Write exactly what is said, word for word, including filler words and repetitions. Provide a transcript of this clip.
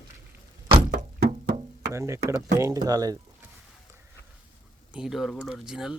బండి ఎక్కడ పెయింట్ కాలేదు. ఈ డోర్ కూడా ఒరిజినల్.